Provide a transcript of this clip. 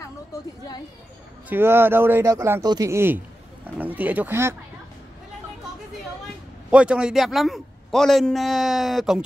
Làng Tô Thị chưa anh? Chưa, đâu đây đâu có làng Tô Thị. Làng Tô Thị ở chỗ khác. Ôi trong này đẹp lắm. Có lên cổng.